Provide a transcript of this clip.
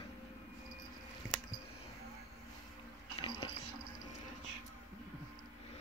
Kill that son of a bitch.